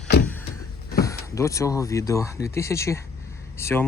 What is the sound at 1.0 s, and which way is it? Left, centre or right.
Speech, centre.